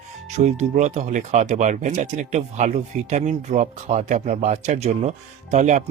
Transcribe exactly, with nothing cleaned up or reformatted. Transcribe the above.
শরীর দুর্বলতা হলে খাওয়াতে পারবেন। চাচ্ছেন একটা ভালো ভিটামিন ড্রপ খাওয়াতে আপনার বাচ্চার জন্য, তাহলে আপনি।